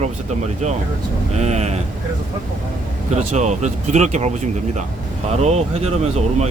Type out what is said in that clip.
밟으셨단 말이죠. 그렇죠. 예. 그래서 털고 가는 거군요. 그렇죠. 그래서 부드럽게 밟으시면 됩니다. 바로 회전하면서 오르막.